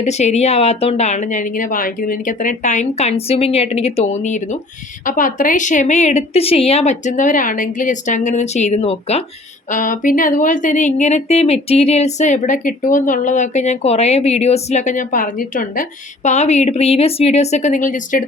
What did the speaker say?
ശരിയാവാത്തതുകൊണ്ടാണ് ഞാനിങ്ങനെ വാങ്ങിക്കുന്നത്. എനിക്ക് അത്രയും ടൈം കൺസ്യൂമിങ് ആയിട്ട് എനിക്ക് തോന്നിയിരുന്നു. അപ്പോൾ അത്രയും ക്ഷമയെടുത്ത് ചെയ്യാൻ പറ്റുന്നവരാണെങ്കിൽ ജസ്റ്റ് അങ്ങനെ ഒന്ന് ചെയ്ത് നോക്കുക. പിന്നെ അതുപോലെ തന്നെ ഇങ്ങനത്തെ മെറ്റീരിയൽസ് എവിടെ കിട്ടുമെന്നുള്ളതൊക്കെ ഞാൻ കുറേ വീഡിയോസിലൊക്കെ ഞാൻ പറഞ്ഞിട്ടുണ്ട്. അപ്പോൾ ആ പ്രീവിയസ് വീഡിയോസൊക്കെ നിങ്ങൾ ജസ്റ്റ് എടുത്ത്.